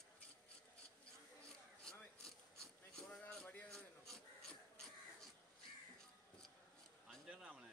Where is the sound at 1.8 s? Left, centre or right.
Centre.